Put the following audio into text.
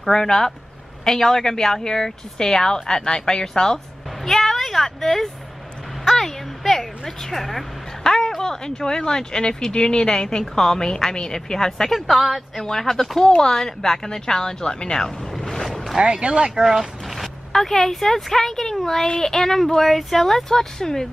Grown up. And y'all are gonna be out here to stay out at night by yourselves? Yeah, we got this. I am very mature. All right, well, enjoy lunch. And if you do need anything, call me. I mean, if you have second thoughts and want to have the cool one back in the challenge, let me know. All right, good luck, girls. Okay, so it's kind of getting late and I'm bored, so let's watch some movies.